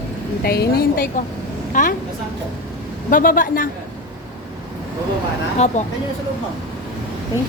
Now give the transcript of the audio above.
Hintay, hinihintay ko. Ha? Nasaan po? Bababa na. Bababa na? Opo. Kanya sa loob, ma'am. Thank